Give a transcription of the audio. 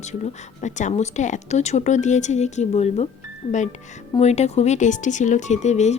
ছিল, বা চামচটা এত ছোট দিয়েছে যে কি বলবো। বাট মুড়িটা খুবই টেস্টি ছিল, খেতে বেশ।